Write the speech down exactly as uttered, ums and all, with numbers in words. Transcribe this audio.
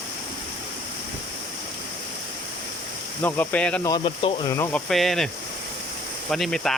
น้องกาแฟก็นอนบนโต๊ะหนึ่งน้องกาแฟเนี่ย วันนี้ไม่ตาก